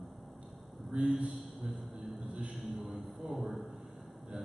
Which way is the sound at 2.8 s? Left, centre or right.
Centre.